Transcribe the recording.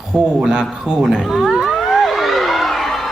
คู่รักคู่ไหน